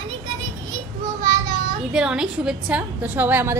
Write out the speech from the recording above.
অনেক অনেক ঈদ মোবারক। ঈদের অনেক শুভেচ্ছা। তো সবাই আমাদের।